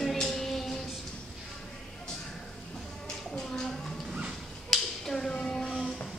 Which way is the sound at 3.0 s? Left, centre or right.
Centre.